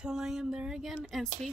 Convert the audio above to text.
Till I am there again and see.